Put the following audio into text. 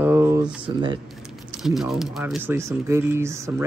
And that, you know, obviously some goodies, some